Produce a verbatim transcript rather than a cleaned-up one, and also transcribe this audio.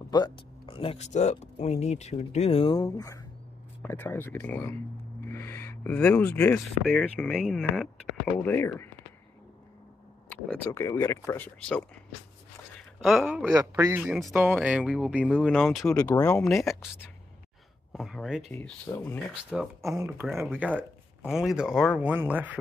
But next up, we need to do... My tires are getting low. Those disc spares may not hold air. That's okay, we got a compressor. So, uh, yeah, pretty easy install, and we will be moving on to the ground next. Alrighty, so next up on the ground, we got only the R one left.